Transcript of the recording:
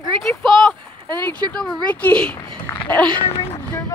Ricky fall, and then he tripped over Ricky.